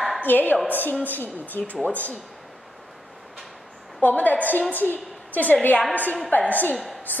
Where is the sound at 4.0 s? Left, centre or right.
Left.